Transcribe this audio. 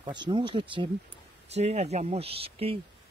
Godt snuse lidt til dem, til at jeg måske.